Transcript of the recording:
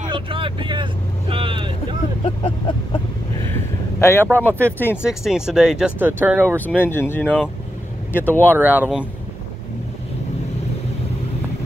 Wheel drive, big ass Dodge. Hey, I brought my 15/16s today just to turn over some engines, you know, get the water out of them.